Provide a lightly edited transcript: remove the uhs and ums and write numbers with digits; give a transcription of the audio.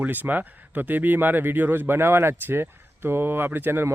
પોલીસમાં, તો તે બી મારે વિડીયો રોજ બનાવવાના જ છે. તો આપણી ચેનલ.